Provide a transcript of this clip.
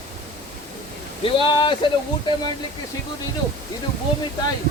ದಿವಾಸದ ಊಟ ಮಾಡಲಿಕ್ಕೆ ಸಿಗುವುದು ಇದು. ಇದು ಭೂಮಿ ತಾಯಿ.